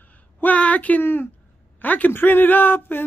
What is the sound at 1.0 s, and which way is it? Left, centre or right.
Speech, left.